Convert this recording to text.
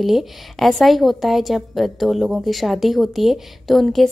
लिए। ऐसा ही होता है जब दो लोगों की शादी होती है तो उनके।